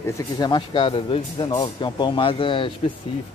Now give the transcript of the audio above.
Esse aqui já é mais caro, é 2,19, que é um pão mais específico.